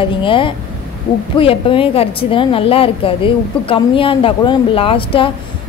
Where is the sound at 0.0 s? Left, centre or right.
Left.